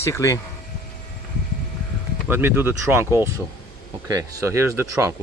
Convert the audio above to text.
Basically, let me do the trunk also. Okay, so here's the trunk.